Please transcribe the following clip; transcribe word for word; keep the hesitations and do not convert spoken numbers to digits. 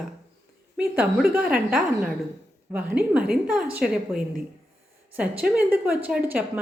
మీ తమ్ముడు గారంట అన్నాడు. వాణి మరింత ఆశ్చర్యపోయింది. సత్యం ఎందుకు వచ్చాడు చెప్పమా?